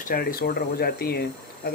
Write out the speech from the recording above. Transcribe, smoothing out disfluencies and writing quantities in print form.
Disorder हो जाती हैं।